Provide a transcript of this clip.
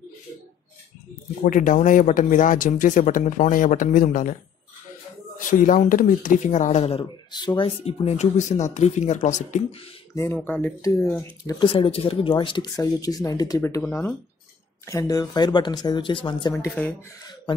ఇంకోటి డౌన్ అయ్యే బటన్ మీద, జంప్ చేసే బటన్ మీద, డౌన్ అయ్యే బటన్ మీద ఉండాలి. సో ఇలా ఉంటేనే మీరు 3 ఫింగర్ ఆడగలరు. సో గైస్, ఇప్పుడు నేను చూపిస్తుంది ఆ 3 finger class setting. నేను ఒక లెఫ్ట్ సైడ్ వచ్చేసరికి Joy stick size వచ్చేసి 93 పెట్టుకున్నాను. And fire button size వచ్చేసి 175.